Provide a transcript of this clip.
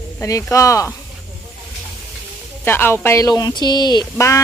ตอนนี้ก็ จะเอาไปลงที่บ้าน